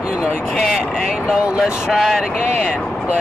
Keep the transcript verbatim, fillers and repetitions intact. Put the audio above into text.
You know, you can't, ain't no let's try it again. But